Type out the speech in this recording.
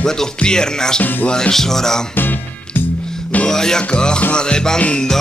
O a tus piernas o a deshora. Vaya caja de Pandora.